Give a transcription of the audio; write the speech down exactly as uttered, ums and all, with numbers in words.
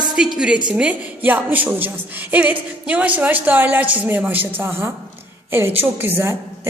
Lastik üretimi yapmış olacağız. Evet, yavaş yavaş daireler çizmeye başla Taha. Evet, çok güzel.